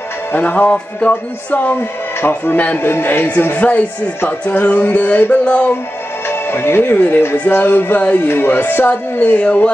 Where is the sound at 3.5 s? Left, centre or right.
Left.